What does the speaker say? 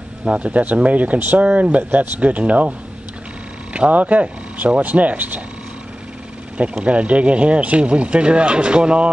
Not that that's a major concern, but that's good to know. Okay, so what's next? I think we're going to dig in here and see if we can figure out what's going on.